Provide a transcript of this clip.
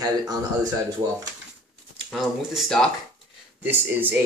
Have it on the other side as well. With the stock, this is a